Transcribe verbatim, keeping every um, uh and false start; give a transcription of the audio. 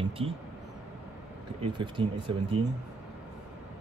ninety, okay, eight fifteen, eight seventeen.